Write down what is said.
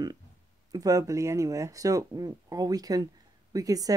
Verbally anyway. So, or we could say